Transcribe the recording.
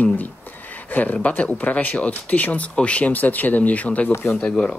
Indii. Herbatę uprawia się od 1875 roku.